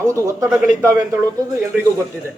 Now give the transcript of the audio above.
ಯಾವುದು ಒತ್ತಡಗಳಿದ್ದಾವೆ ಅಂತ ಹೇಳುವಂಥದ್ದು ಎಲ್ರಿಗೂ ಗೊತ್ತಿದೆ.